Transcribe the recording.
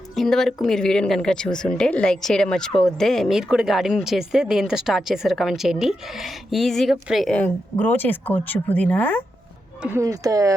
ఇంతవరకు మీరు వీడియోని కనుక చూసుంటే లైక్ చేయడం మర్చిపోవద్దే. మీరు కూడా గార్డెనింగ్ చేస్తే దేంతో స్టార్ట్ చేశారో కామెంట్ చేయండి. ఈజీగా గ్రో చేసుకోవచ్చు పుదీనా. ఇంత.